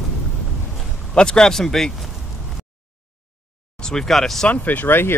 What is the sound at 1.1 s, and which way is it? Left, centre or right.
Speech, centre.